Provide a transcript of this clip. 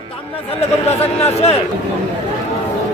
দাম না ছাড়লে গরু বেচা কিনা আসে।